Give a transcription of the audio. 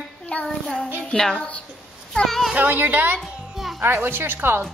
No, no. No. So when you're done? Yeah. All right, what's yours called?